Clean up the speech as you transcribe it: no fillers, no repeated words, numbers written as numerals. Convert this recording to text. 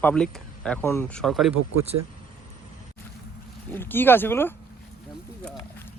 Public এখন সরকারি ভোগ করছে। কি গাছ এগুলো?